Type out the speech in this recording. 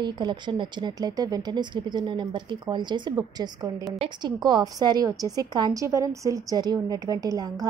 ఈ కలెక్షన్ నచ్చినట్లయితే వెంటనే స్క్రీన్ ఉన్న నెంబర్కి కాల్ చేసి బుక్ చేసుకోండి. నెక్స్ట్ ఇంకో హాఫ్ శారీ వచ్చేసి కాంచీవరం సిల్క్ జరీ ఉన్నటువంటి లంగా.